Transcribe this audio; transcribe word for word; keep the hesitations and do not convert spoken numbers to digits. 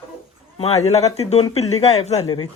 माझी लागा ती दोन पिल्ली गायब झाली रे.